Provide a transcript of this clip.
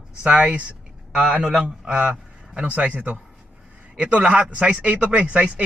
Size, ano lang, anong size nito? Ito lahat, size A to pre, size A.